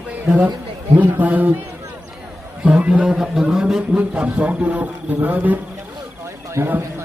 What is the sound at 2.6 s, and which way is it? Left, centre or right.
Speech, right.